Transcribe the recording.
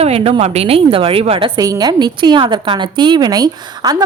வேண்டும் அப்படின்னு இந்த வழிபாடை செய்யுங்க. நிச்சயம் அதற்கான தீவினை அந்த